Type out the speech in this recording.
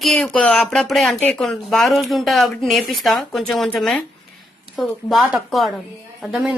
అప్పుడప్పుడే అంటే బాగా రోజులు ఉంటాయి కాబట్టి నేర్పిస్తా కొంచెం కొంచెమే. సో బాగా తక్కువ ఆడాలి, అర్థమైందా?